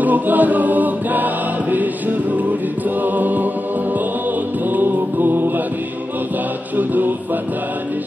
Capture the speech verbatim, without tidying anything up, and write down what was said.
Urugo rukaba ijuru rito, tukubaka ingo zacu dufatanije.